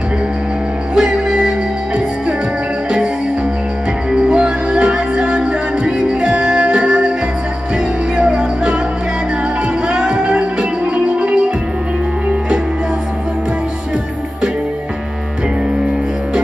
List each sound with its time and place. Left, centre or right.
0.9 s music: centre
4.1 s music: centre
8.2 s music: centre
9.8 s music: centre